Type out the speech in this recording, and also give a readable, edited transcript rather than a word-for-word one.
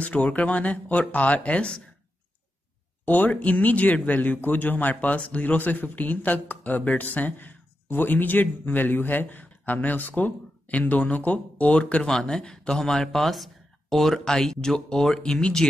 Store करवाना है और RS और इमीडिएट वैल्यू को जो हमारे पास 0 से 15 तक बिट्स हैं वो इमीडिएट वैल्यू है, हमने उसको इन दोनों को और करवाना है। तो हमारे पास और आई जो और इमीडिएट।